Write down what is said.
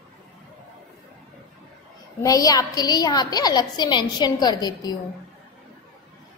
मैं ये आपके लिए यहाँ पे अलग से मेंशन कर देती हूँ।